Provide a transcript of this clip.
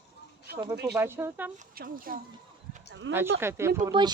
Що ви побачили там? А чекайте, я поверну.